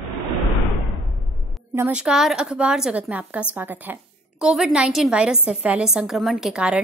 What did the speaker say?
नमस्कार, अखबार जगत में आपका स्वागत है। कोविड-19 वायरस से फैले संक्रमण के कारण।